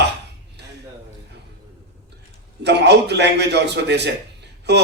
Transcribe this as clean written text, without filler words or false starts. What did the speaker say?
The mouth language also they say. So